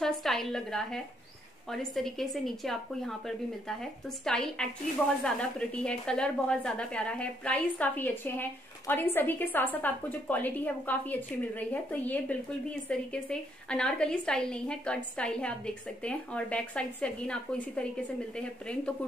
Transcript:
अच्छा स्टाइल लग रहा है और इस तरीके से नीचे आपको यहाँ पर भी मिलता है। तो स्टाइल एक्चुअली बहुत ज्यादा प्रिटी है, कलर बहुत ज्यादा प्यारा है, प्राइस काफी अच्छे हैं और इन सभी के साथ साथ आपको जो क्वालिटी है वो काफी अच्छी मिल रही है। तो ये बिल्कुल भी इस तरीके से अनारकली स्टाइल नहीं है, कट स्टाइल है, आप देख सकते हैं। और बैक साइड से अगेन आपको इसी तरीके से मिलते हैं प्रिंट। तो।